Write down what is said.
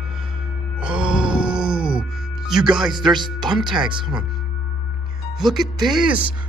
Oh, you guys, there's thumbtacks. Hold on. Look at this.